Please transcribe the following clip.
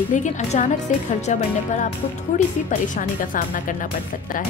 लेकिन अचानक से खर्चा बढ़ने पर आपको थोड़ी सी परेशानी का सामना करना पड़ सकता है।